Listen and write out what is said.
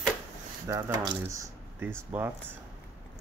The other one is this box.